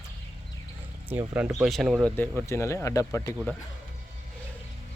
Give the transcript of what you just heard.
ఇక front position కూడా ఒరిజినలే, అడ్డ పట్టి కూడా.